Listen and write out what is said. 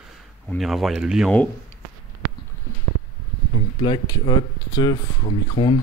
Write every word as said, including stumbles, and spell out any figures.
On ira voir, il y a le lit en haut. Donc plaque, hotte, four micro-ondes.